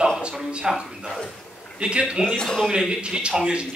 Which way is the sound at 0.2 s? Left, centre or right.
Right.